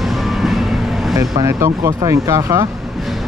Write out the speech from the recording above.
El panetón Costa en caja.